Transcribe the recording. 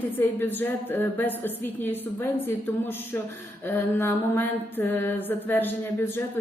Цей бюджет без освітньої субвенції, тому що на момент затвердження бюджету.